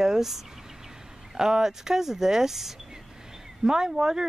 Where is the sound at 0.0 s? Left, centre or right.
Centre.